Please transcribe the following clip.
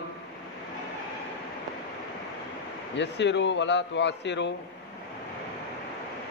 யஸ்ஸிரு வலா துஅஸ்ஸிரு.